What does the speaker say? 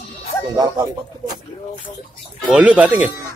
Tunggal kali. 8 berarti nggih.